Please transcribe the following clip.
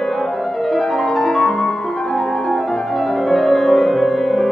(no speech)